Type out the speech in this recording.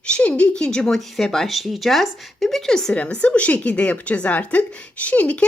Şimdi ikinci motife başlayacağız ve bütün sıramızı bu şekilde yapacağız artık. Şimdi